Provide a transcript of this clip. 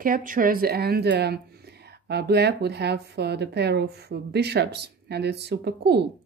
captures, and black would have the pair of bishops, and it's super cool.